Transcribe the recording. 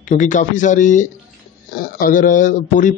क्योंकि काफ़ी सारी अगर पूरी।